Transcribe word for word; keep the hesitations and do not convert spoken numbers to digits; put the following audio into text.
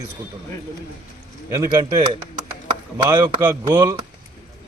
తీసుకుంటున్నాం. ఎందుకంటే మా యొక్క గోల్.